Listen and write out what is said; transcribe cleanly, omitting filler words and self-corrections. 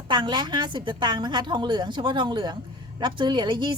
ตังค์และ 50 สตางค์นะคะ ทองเหลืองเฉพาะทองเหลือง รับซื้อเหรียญละ